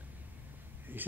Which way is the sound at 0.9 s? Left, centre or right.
Right.